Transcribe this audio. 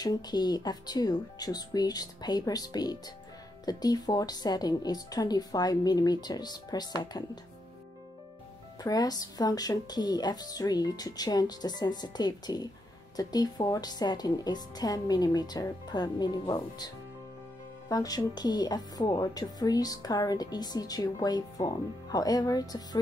Key F2 to switch the paper speed. The default setting is 25 mm per second. Press function key F3 to change the sensitivity. The default setting is 10 mm per millivolt. Function key F4 to freeze current ECG waveform. However, the